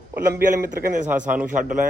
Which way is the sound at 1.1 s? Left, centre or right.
Centre.